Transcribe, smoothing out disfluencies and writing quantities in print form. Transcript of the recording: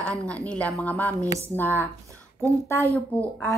Nga nila mga mamis na kung tayo po